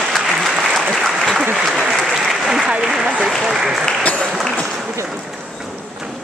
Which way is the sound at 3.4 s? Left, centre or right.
Centre.